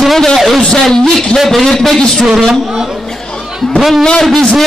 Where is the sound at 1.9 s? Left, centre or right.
Left.